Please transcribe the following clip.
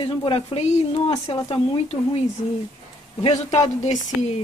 Fez um buraco. Falei, ih, nossa, ela tá muito ruinzinha. O resultado desse